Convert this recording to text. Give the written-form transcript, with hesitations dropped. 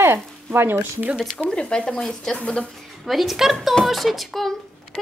Ваня очень любит скумбрию, поэтому я сейчас буду варить картошечку.